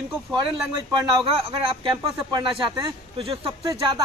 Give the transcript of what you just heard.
इनको foreign language पढ़ना होगा, अगर आप कैंपस से पढ़ना चाहते हैं तो जो सबसे ज़्यादा।